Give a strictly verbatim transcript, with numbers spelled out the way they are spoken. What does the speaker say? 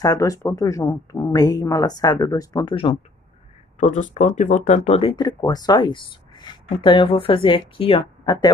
Dois pontos juntos, um meio, uma laçada, dois pontos juntos. Todos os pontos e voltando todo em tricô, é só isso. Então, eu vou fazer aqui, ó, até